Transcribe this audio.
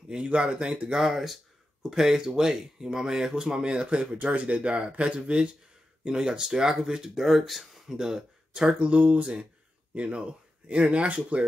And you got to thank the guys who paved the way. You know, my man, who's my man that played for Jersey that died? Petrovic. You know, you got the Stojakovic, the Dirks, the Turkoglu's, and, you know, international players.